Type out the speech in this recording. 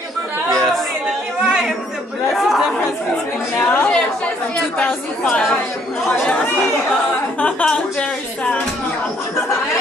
Yes. That's the difference between now and 2005. Very sad.